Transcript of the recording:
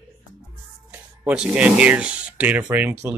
Once again, here's DataFrame fully